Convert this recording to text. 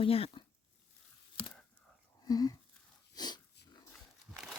ยาก